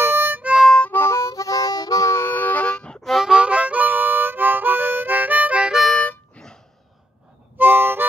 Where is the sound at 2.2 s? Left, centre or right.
Left.